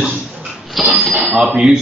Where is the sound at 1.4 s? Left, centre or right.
Centre.